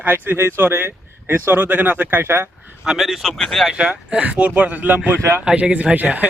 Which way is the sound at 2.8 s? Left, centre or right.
Centre.